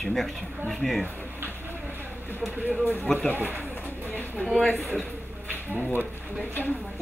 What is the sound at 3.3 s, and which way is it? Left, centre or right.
Speech, right.